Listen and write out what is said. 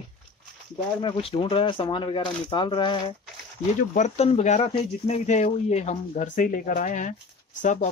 Bag में कुछ ढूंढ रहा है, सामान वगैरह निकाल रहा है। ये जो बर्तन वगैरह थे जितने भी थे वो ये हम घर से ही लेकर आए हैं सब।